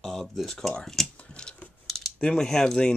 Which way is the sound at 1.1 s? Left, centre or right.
Left.